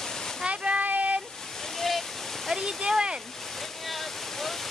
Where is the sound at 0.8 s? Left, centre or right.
Right.